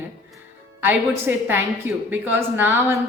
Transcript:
I would say thank you, because நான் வந்து.